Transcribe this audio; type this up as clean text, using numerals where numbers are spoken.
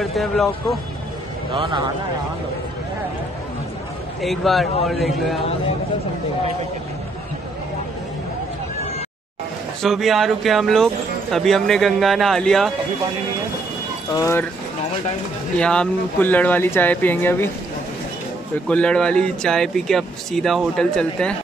करते हैं ब्लॉग को। एक बार और देख लो यहाँ। सो अभी यहाँ रुके हम लोग, अभी हमने गंगा नहा लिया और यहाँ हम कुल्हड़ वाली चाय पियेंगे अभी। फिर कुल्हड़ वाली चाय पी के अब सीधा होटल चलते हैं।